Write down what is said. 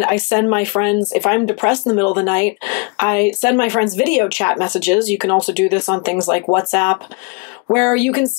I send my friends, if I'm depressed in the middle of the night, I send my friends video chat messages. You can also do this on things like WhatsApp, where you can